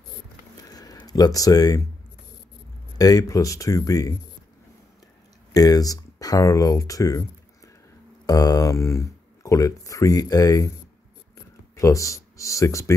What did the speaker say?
Let's say A plus 2B is parallel to, call it 3A plus 6B.